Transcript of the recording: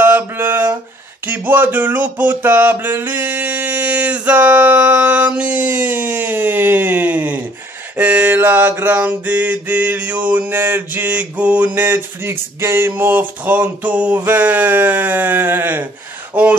Qui boit de l'eau potable, les amis. Et la grande de Lionel Diego, Netflix, Game of Thrones 20. On